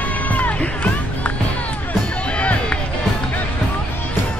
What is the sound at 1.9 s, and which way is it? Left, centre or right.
Music, left.